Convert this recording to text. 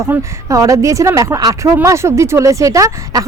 তখন অর্ডার দিয়েছিলাম, এখন 18 মাস অবধি চলেছে এটা। এখন।